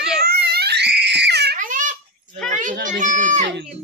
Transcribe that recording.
অত্যাচার বেশি করছে কিন্তু।